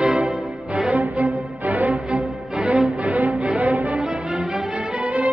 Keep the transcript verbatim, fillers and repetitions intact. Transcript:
(no speech)